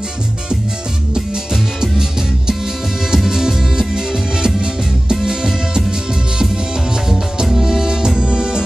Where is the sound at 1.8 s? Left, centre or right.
Centre.